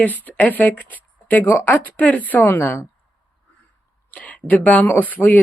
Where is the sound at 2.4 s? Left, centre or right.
Left.